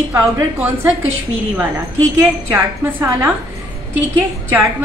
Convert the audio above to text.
Powder कौन सा, कश्मीरी वाला, ठीक है। चाट मसाला, ठीक है, चाट।